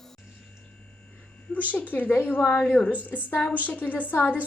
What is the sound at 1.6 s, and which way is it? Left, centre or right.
A woman's voice, left.